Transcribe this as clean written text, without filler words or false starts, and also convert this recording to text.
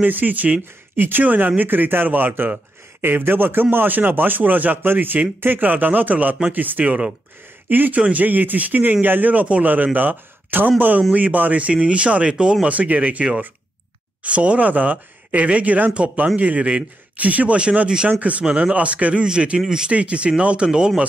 İçin iki önemli kriter vardı. Evde bakım maaşına başvuracaklar için tekrardan hatırlatmak istiyorum. İlk önce yetişkin engelli raporlarında tam bağımlı ibaresinin işaretli olması gerekiyor. Sonra da eve giren toplam gelirin kişi başına düşen kısmının asgari ücretin 2/3'ünün altında olması.